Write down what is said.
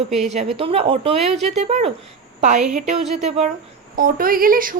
পেয়ে যাবে। তোমরা অটোয়েও যেতে পারো, পায়ে হেঁটেও যেতে পারো। অটোয় গেলে।